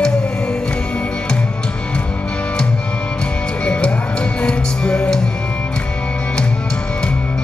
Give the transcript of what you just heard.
Take it back the next breath.